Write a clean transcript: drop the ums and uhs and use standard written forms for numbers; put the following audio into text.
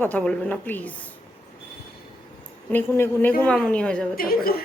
কথা বলবে না প্লিজ। নেকু নেকু নেকু মামুনি হয়ে যাবে তারপরে।